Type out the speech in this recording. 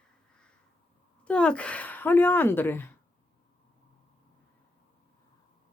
Так, оліандри.